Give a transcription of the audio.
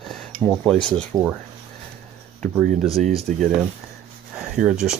More places for debris and disease to get in. Here I just